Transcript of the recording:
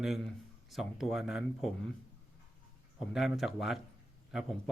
หนึ่งสองตัวนั้นผมได้มาจากวัด แล้วผม